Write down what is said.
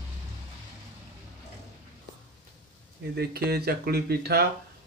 ये देखिए चकुली पीठा।